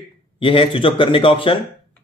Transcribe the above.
ये है switch off करने का ऑप्शन।